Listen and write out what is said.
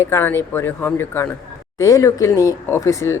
കാണാൻ ഇപ്പോൾ ഒരു ഹോം ലുക്കാണ്. ഇതേ ലുക്കിൽ നീ ഓഫീസിൽ.